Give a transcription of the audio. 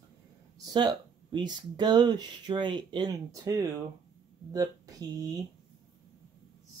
So, we go straight into the P.